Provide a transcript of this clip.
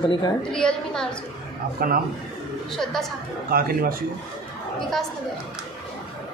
Company का है? Realme Narzo. आपका नाम? श्रद्धा ठाकुर। कहाँ के निवासी हो? विकास नगर।